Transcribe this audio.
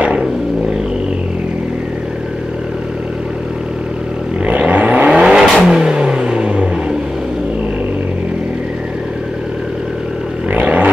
(no speech)